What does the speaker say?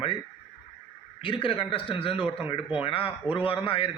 இருக்கிற கண்டஸ்டன்ஸ்லேருந்து ஒருத்தவங்க எடுப்போம். ஏன்னா ஒரு வாரம் தான் ஆயிருக்கு.